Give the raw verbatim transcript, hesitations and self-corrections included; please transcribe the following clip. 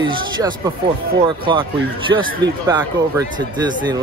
It's just before four o'clock. We've just looped back over to Disneyland.